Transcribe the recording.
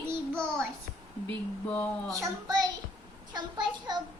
Big Boss. Big boss. Sampai.